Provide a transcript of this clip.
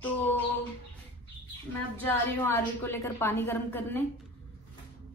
तो मैं अब जा रही हूँ आरवी को लेकर पानी गर्म करने।